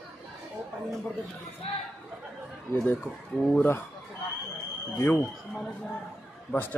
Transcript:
ये देखो पूरा व्यू बस।